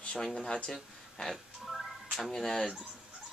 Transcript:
Showing them how to. I'm gonna.